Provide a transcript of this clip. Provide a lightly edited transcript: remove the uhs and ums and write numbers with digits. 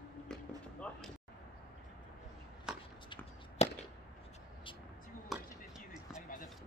지금 10대 D 자기 맞았어.